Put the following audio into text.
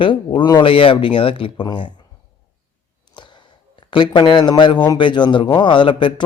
உள்நுழைய அப்படிங்கிறத கிளிக் பண்ணுங்கள். கிளிக் பண்ணி இந்த மாதிரி ஹோம் பேஜ் வந்திருக்கும். அதில் பெற்றோர்.